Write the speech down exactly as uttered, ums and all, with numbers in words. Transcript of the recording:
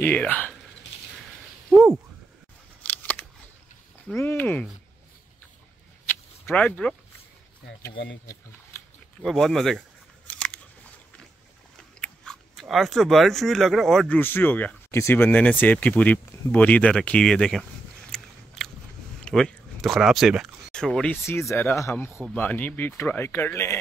ये रहा। Try bro, वो बहुत मजे का। आज तो बारिश हुई, लग रहा है और जूसी हो गया। किसी बंदे ने सेब की पूरी बोरी इधर रखी हुई है, देखें। वही तो ख़राब सेब है। थोड़ी सी ज़रा हम खुबानी भी ट्राई कर लें।